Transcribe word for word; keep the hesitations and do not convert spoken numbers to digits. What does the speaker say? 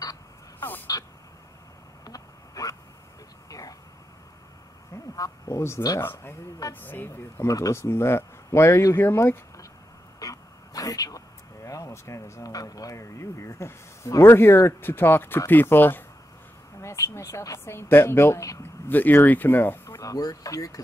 Hmm. What was that? I heard it like save you. I'm going to listen to that. Why are you here, Mike? Yeah, I almost kind of sound like, why are you here? We're here to talk to people I'm asking myself the same thing that built Mike. the Erie Canal. We're here because.